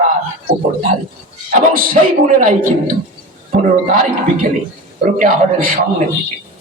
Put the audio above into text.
উপর ধারিত। এবং সেই বোনেরাই কিন্তু 15 তারিখ বিকেলে রোকেয়া হলের সামনে থেকে।